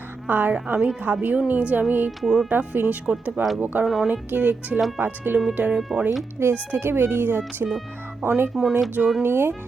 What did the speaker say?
আর আমি ভাবিও নি যে আমি এই পুরোটা ফিনিশ করতে পারবো, কারণ অনেককেই দেখছিলাম 5 কিলোমিটারের পরেই রেস থেকে বেরিয়ে যাচ্ছিল। অনেক মনের জোর নিয়ে।